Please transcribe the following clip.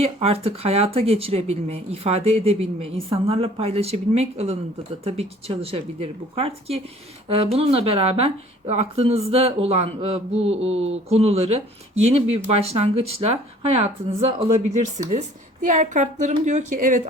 Artık hayata geçirebilme, ifade edebilme, insanlarla paylaşabilmek alanında da tabii ki çalışabilir bu kart ki bununla beraber aklınızda olan bu konuları yeni bir başlangıçla hayatınıza alabilirsiniz. Diğer kartlarım diyor ki evet.